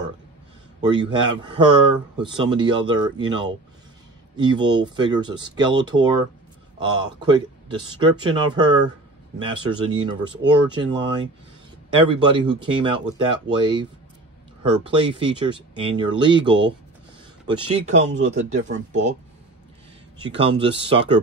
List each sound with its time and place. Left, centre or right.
0.7 s speech: centre
17.8 s speech: centre
20.2 s speech: centre